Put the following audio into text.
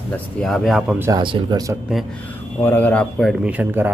दस्तयाब है, आप हमसे हासिल कर सकते हैं। और अगर आपको एडमिशन करा।